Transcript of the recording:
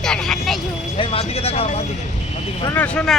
শোনা শোনা।